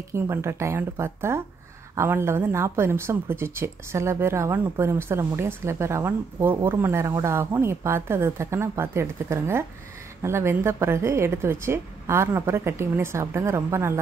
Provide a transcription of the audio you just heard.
Packing பண்ணுற டைம்னு பார்த்தா அவனில் வந்து 40 நிமிஷம் முடிஞ்சிச்சு. சில பேர் அவன் 30 நிமிஷத்தில் முடியும், சில பேர் அவன் ஒரு மணி நேரம் கூட ஆகும். நீங்கள் பார்த்து அதுக்கு தக்கன பார்த்து எடுத்துக்கிறோங்க. நல்லா வெந்த பிறகு எடுத்து வச்சு ஆறின பிறகு கட்டிங் பண்ணி சாப்பிடுங்க. ரொம்ப நல்லா.